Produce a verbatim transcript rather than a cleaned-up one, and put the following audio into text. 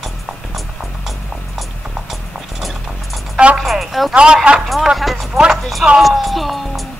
Okay, Okay, now I have to put this voice So.